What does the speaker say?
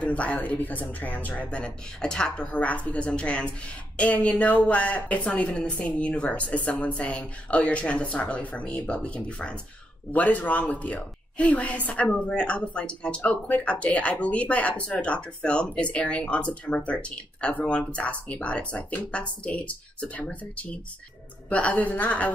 Been violated because I'm trans, or I've been attacked or harassed because I'm trans. And you know what? It's not even in the same universe as someone saying, oh, you're trans, that's not really for me, but we can be friends. What is wrong with you? Anyways, I'm over it. I have a flight to catch. Oh, quick update. I believe my episode of Dr. Phil is airing on September 13th. Everyone keeps asking about it, so I think that's the date, September 13th. But other than that, I will